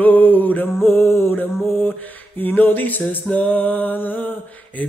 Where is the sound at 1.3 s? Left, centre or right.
Left.